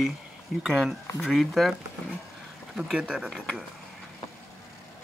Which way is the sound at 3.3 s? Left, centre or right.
Centre.